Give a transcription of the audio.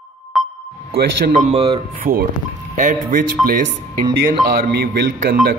Question number 4. At which place Indian Army will conduct